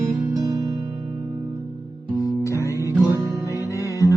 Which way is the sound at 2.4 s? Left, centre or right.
Left.